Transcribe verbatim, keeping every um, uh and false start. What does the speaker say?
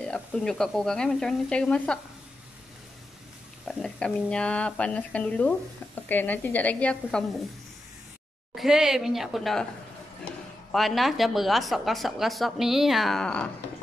Aku tunjuk kat korang eh macam mana cara masak. Panaskan minyak, panaskan dulu. Okey, nanti sekejap lagi aku sambung. Okey, minyak pun dah panas, dah berasap-rasap-rasap ni. Ha.